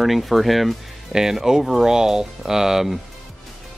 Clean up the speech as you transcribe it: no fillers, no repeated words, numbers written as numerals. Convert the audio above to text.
For him, and overall,